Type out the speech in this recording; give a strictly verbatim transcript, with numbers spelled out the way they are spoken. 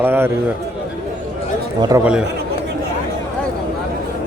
அழகாக இருக்குது வாட்டர்பள்ளியில்.